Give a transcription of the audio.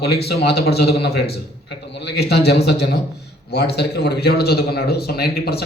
Colleagues, మాతో పాటు చదువుకున్న friends. Doctor Muralikrishna general surgeon, వాడి సర్కిల్, వాడు విజయవాడలో చదువుకున్నాడు. సో 90%